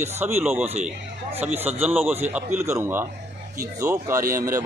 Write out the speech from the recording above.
सभी लोगों से, सभी सज्जन लोगों से अपील करूंगा कि जो कार्य मेरे।